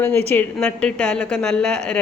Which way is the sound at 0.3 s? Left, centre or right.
Centre.